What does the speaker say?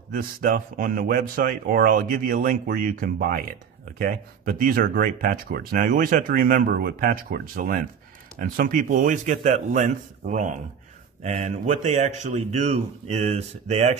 this stuff on the website, or I'll give you a link where you can buy it, okay? But these are great patch cords. Now, you always have to remember with patch cords, the length. And some people always get that length wrong. And what they actually do is they